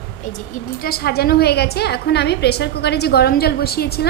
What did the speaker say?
এই যে ইডলিটা সাজানো হয়ে গেছে। এখন আমি প্রেশার কুকারে যে গরম জল বসিয়েছিলাম।